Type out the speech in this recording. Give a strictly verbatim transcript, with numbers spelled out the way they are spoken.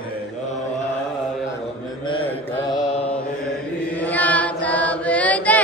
אלוהי ארוממך.